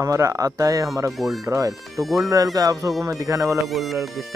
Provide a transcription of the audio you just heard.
हमारा आता है हमारा गोल्ड रॉयल। तो गोल्ड रॉयल का आप सबको मैं दिखाने वाला गोल्ड रॉयल किस।